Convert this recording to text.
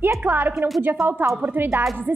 E é claro que não podia faltar oportunidades.